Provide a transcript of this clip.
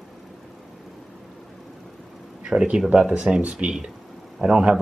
Try to keep about the same speed. I don't have